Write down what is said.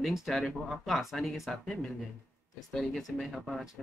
Links चाह रहे हो, आपको आसानी के साथ में मिल जाएंगे। तो इस तरीके से मैं यहाँ पर आज।